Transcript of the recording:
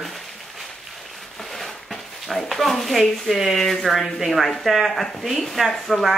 Like phone cases or anything like that. I think that's the last.